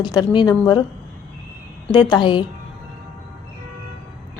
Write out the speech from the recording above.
तर मी नंबर देत आहे.